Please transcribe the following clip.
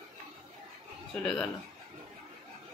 চলে গেল।